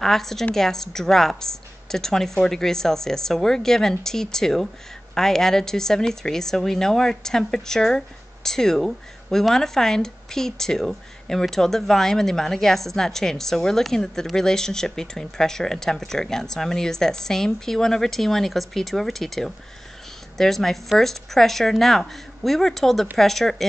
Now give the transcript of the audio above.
Oxygen gas drops to 24 degrees Celsius. So we're given T2. I added 273, so we know our temperature 2. We want to find P2, and we're told the volume and the amount of gas is not changed. So we're looking at the relationship between pressure and temperature again. So I'm going to use that same P1 over T1 equals P2 over T2. There's my first pressure. Now, we were told the pressure